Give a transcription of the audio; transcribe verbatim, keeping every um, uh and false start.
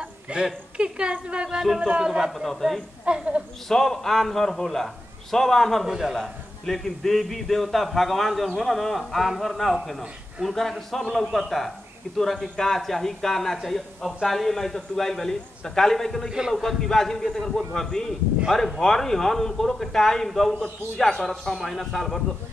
देख कि काश भगवान हमरा सुन तो के बात बताओ तनी, सब आन्हर होला, सब आन्हर हो जाला, लेकिन देवी देवता भगवान जन होला ना, आन्हर ना होखे ना, उनकरा के सब लौकता कि तोरा के का चाही का ना चाहिए। अब काली माई तो तू आइल बाली त काली माई के नइखे लौकत कि बाजिन बिया तेकर गोद भर दी। अरे भरी हन, उनकरो के टाइम दो, उनकर पूजा कर छह महीना साल भर। तो।